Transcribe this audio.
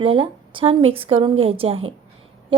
आपल्याला छान मिक्स करून घ्यायचे आहे.